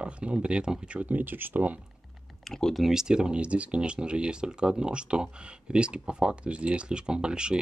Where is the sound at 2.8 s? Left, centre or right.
Centre.